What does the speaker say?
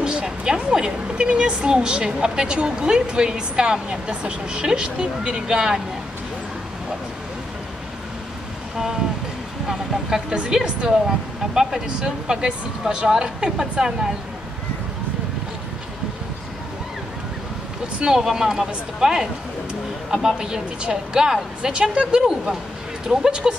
Я море, и ты меня слушай, обточу углы твои из камня, да зашуршишь ты берегами. Вот. Так, мама там как-то зверствовала, а папа решил погасить пожар эмоционально. Тут снова мама выступает, а папа ей отвечает: Галь, зачем так грубо? В трубочку.